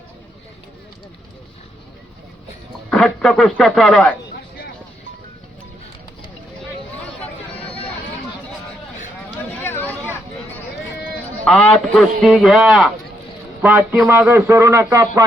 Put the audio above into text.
खट्ट कुस्त्या चालू आहे. आत कुस्ती घ्या, पाठीमागे सरू नका.